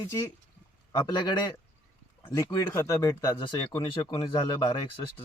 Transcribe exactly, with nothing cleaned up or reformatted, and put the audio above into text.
ची आपल्याकडे लिक्विड खतं भेटतात, जसं एकोणीसशे एकोणीस झालं, बारा एकसष्ट.